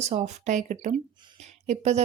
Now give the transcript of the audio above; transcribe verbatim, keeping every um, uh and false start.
സോഫ്റ്റായി കിട്ടും. ഇപ്പോൾ.